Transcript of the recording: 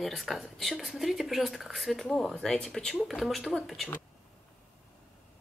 Не рассказывать. Еще посмотрите, пожалуйста, как светло. Знаете почему? Потому что вот почему.